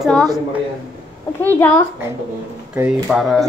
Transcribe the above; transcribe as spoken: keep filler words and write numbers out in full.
Doc. Ni Marian. Okay, Doc. Kay para.